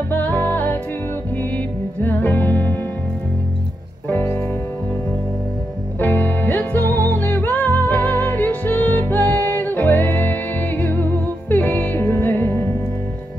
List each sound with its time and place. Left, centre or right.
0.1 s music: left
2.0 s music: left
4.1 s music: left
5.9 s music: left